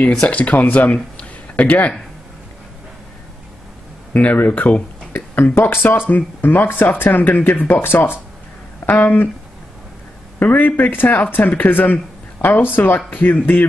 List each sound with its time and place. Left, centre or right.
0.3 s speech: left
4.1 s speech: left
5.3 s speech: left
10.4 s speech: left